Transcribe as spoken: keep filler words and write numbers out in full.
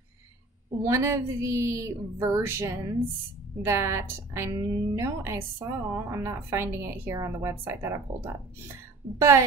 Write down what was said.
One of the versions that I know I saw, I'm not finding it here on the website that I pulled up, but